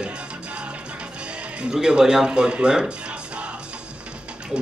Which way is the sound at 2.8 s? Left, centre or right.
Right.